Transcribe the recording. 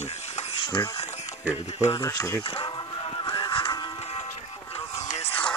Śnieg, kiedy pada śnieg. Jest.